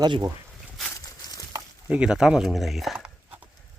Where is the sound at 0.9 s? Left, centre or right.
Left.